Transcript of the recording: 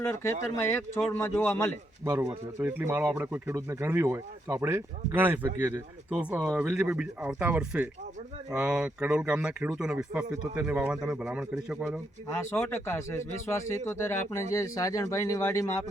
ખેતરમાં એક છોડમાં જોવા મળે. બરોબર છે. તો એટલી માળો આપણે કોઈ ખેડૂતને ગણવી હોય તો આપણે ગણાવી શકીએ છીએ. તો વેલજીભાઈ, આવતા વર્ષે કડોલ ગામના ખેડૂતોને વિશ્વાસ 77ને વાવવાની તમે ભલામણ કરી શકો છો? હા, 100% છે. વિશ્વાસ 77 આપણે જે સાજણભાઈની વાડીમાં.